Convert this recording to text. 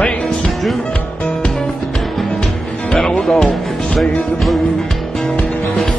Things to do. That old dog can sing the blues.